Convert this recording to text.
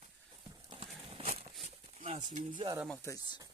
Nasibimizi aramaktayız.